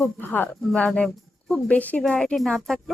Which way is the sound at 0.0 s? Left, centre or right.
Centre.